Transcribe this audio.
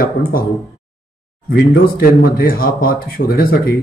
आपण पाहू. विंडोज 10 मध्ये हा पाथ शोधण्यासाठी.